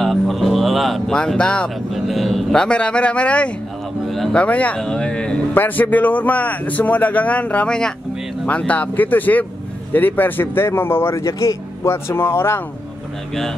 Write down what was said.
Perlu lah. Mantap. Rame rame rame euy. Alhamdulillah. Ramenya. Persib di luhur mah semua dagangan ramenya. Amin. Mantap gitu sih. Jadi Persib teh membawa rezeki buat semua orang. Pedagang.